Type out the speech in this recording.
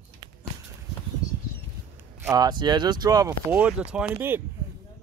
Alright, so yeah, just drive it forward a tiny bit.